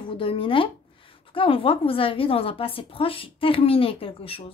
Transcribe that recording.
Vous dominait. En tout cas, on voit que vous avez, dans un passé proche, terminé quelque chose.